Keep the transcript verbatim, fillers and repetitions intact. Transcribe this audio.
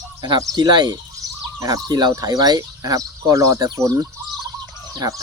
นะครับที่ไร่ นะครับที่เราไถไว้นะครับ ก็รอแต่ฝน นะครับ